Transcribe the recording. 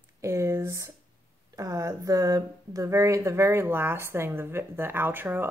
Is the very last thing, the outro.